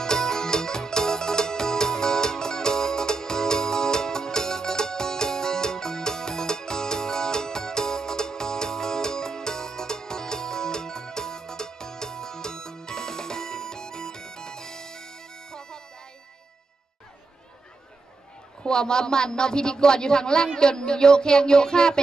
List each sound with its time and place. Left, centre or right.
0.0 s music: left
18.6 s speech: left